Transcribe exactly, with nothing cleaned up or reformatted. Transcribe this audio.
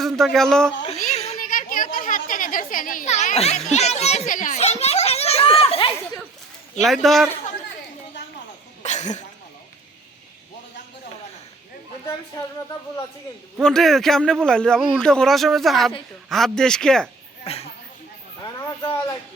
পর্যন্ত গেল। মনে কর কেউ তোর হাত টেনে ধরছে নি। লাইট ধর। কোনটে কেমনে বলাইলি? আবার উল্টো ঘোরার সময় তো হাত হাত দেশকে।